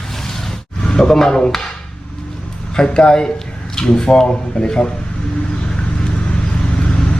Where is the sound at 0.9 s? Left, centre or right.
Left.